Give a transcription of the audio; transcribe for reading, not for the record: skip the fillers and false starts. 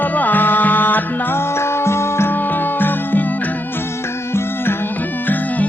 ลาดน้ำ